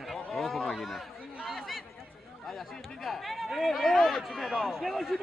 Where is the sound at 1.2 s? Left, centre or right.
Right.